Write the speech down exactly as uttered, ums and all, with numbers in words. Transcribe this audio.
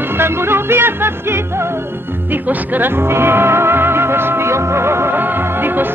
Σαν κουνούπια σας κοίτα, δίχως κρασί, δίχως πιωτό, δίχως.